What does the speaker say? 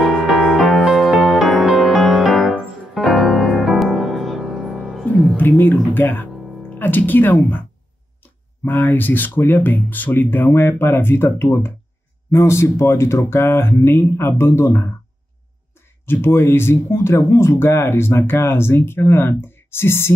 Em primeiro lugar, adquira uma. Mas escolha bem, solidão é para a vida toda. Não se pode trocar nem abandonar. Depois, encontre alguns lugares na casa em que ela se